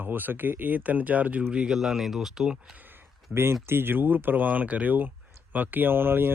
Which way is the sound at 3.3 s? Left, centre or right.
Right.